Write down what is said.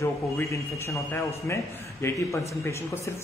जो Covid infection होता है उसमें 80% पेशेंट को सिर्फ